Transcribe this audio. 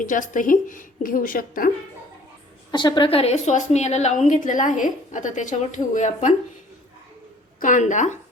जास्तही घेऊ शकता. अशा प्रकारे सॉस मी याला लावून घेतलेला आहे. आता त्याच्यावर ठेवूया आपण कांदा.